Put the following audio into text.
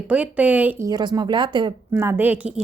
Пити і розмовляти на деякі.